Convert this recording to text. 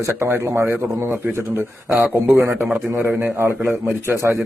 ശക്തമായിട്ടുള്ള മഴയെ തുടർന്ന് നിർത്തിവെച്ചിട്ടുണ്ട്. കൊമ്പ് വീണിട്ട് മടത്തിന്ന് വരവിന് ആളുകൾ മരിച്ച സാഹചര്യം.